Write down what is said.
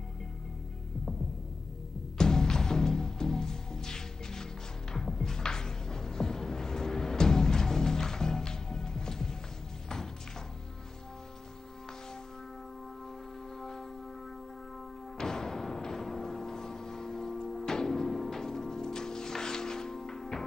(no speech)